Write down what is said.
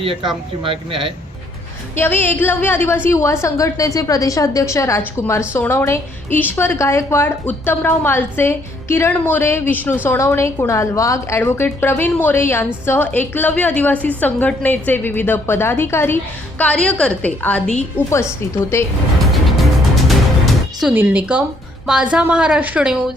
ही एक आमची मागणी आहे. यावेळी एकलव्य आदिवासी युवा संघटनेचे प्रदेशाध्यक्ष राजकुमार सोनवणे, ईश्वर गायकवाड, उत्तमराव मालचे, किरण मोरे, विष्णू सोनवणे, कुणाल वाघ, ॲडव्होकेट प्रवीण मोरे यांसह एकलव्य आदिवासी संघटनेचे विविध पदाधिकारी, कार्यकर्ते आदी उपस्थित होते. सुनील निकम, माझा महाराष्ट्र न्यूज.